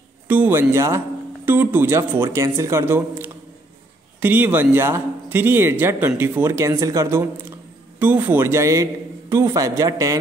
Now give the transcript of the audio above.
2 1 जा 2 2 जा 4 कैंसिल कर दो, 3 1 जा 3 8 जा 24 कैंसिल कर दो, 2 4 जा 8, 2 5 जा 10।